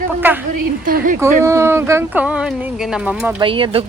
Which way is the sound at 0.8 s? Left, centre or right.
Right.